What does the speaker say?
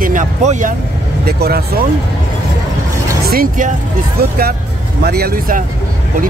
Que me apoyan de corazón, Cintia de Stuttgart, María Luisa.